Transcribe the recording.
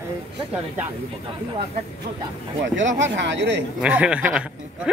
ก็จะได้จ้างอยู่บ่ครับ คือว่าเขาจ้าง โอ้ย เดี๋ยวละ 1,500 อยู่เด้